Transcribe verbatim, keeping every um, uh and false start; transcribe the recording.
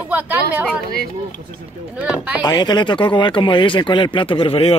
Un guacal mejor. En una paila. A este le tocó comer como dicen, cuál es el plato preferido.